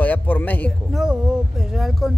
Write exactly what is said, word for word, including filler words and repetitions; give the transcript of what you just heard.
Allá por México. No, pues al contrario.